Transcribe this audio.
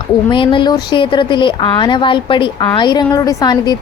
ഉമയനല്ലൂർ ക്ഷേത്രത്തിലെ ആനവാൽപ്പടി ആയിരങ്ങളുടെ സാന്നിധ്യത്തിൽ.